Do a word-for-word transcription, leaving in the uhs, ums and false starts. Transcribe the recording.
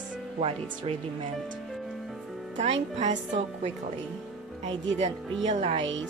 What it's really meant. Time passed so quickly. I didn't realize.